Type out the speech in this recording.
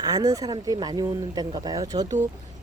아는 사람들이 많이 오는 데인가 봐요. 저도.